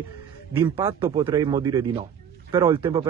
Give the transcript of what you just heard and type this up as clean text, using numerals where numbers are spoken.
D'impatto potremmo dire di no, però il tempo